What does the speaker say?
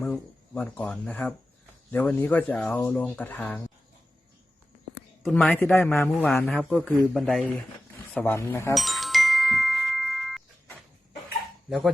เมื่อวันก่อนนะครับ เดี๋ยววันนี้ก็จะเอาลงกระถาง ต้นไม้ที่ได้มาเมื่อวานนะครับ ก็คือบันไดสวรรค์นะครับ แล้วก็